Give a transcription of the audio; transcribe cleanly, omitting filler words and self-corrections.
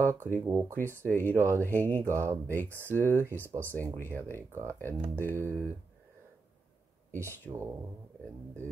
그리고 크리스의 이러한 행위가 makes his boss angry 해야 되니까 and it이죠. And.